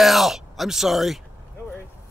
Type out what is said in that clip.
I'm sorry. No worries.